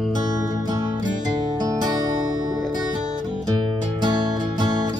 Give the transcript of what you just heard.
Nee.